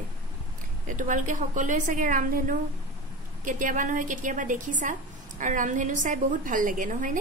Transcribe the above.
তোমালোকে সকলোৱে চাগে ৰামধেনু কেতিয়াবা নহয় কেতিয়াবা দেখিছা আৰু ৰামধেনু চাই বহুত ভাল লাগে, নহয়নে?